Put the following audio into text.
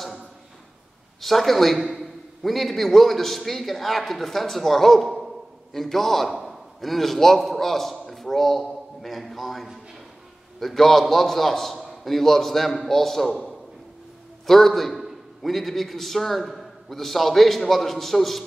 Secondly, we need to be willing to speak and act in defense of our hope in God and in his love for us and for all mankind. That God loves us and he loves them also. Thirdly, we need to be concerned with the salvation of others and so